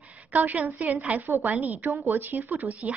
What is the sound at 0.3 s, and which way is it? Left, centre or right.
Speech, right.